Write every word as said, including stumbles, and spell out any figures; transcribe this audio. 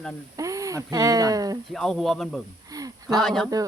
อันอันผีนั่นสิเอาหัวมันเบิ่ง เนาะ ค่าหยัง ประตู